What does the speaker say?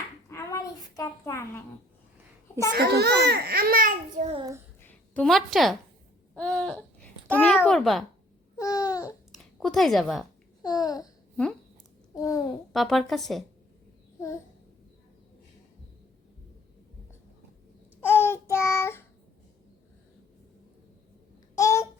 আমার স্কার্টটা নাই। স্কার্ট। আমার। তোমারটা তুমিও পরবা? কোথায় যাবা? হুম, পাপার কাছে? এটা।